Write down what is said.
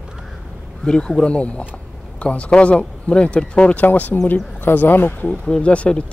Mbere y'uko ugura n'uwo muntu, ukabanza ukabaza muri Interpol cyangwa se ukaza hano ku biro bya CID.